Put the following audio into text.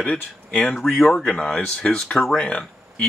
Edit and reorganize his Quran.